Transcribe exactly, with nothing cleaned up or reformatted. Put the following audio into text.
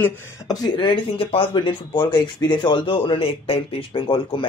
अब रेनेडी सिंह के पास भी इंडियन फुटबॉल का एक्सपीरियंस है, ऑल्दो उन्होंने एक टाइम पे ईस्ट बंगाल को।